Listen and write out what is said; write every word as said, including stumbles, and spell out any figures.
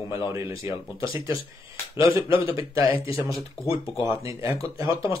Melodillisia, mutta sitten jos löytö pitää ehtiä semmoiset huippukohdat, niin ehdottomasti.